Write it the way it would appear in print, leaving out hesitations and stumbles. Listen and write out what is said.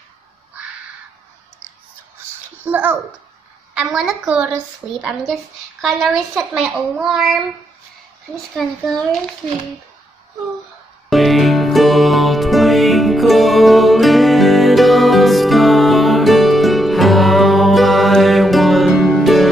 Wow, so slow. I'm gonna go to sleep. I'm just gonna reset my alarm. I'm just gonna go to sleep. Oh. Twinkle, twinkle, little star, how I wonder.